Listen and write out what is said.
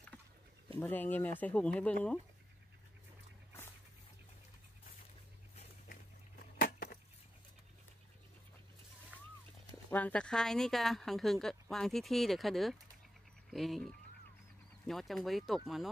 มื้อแลงยายแมวใส่ถุงให้เบิ่งเนาะ วางตะข่ายนี่ก็ทางเทิงก็วางที่ๆ เด้อค่ะเด้อ เอ้ย ยอดจั่งบ่ได้ตกมาเนาะ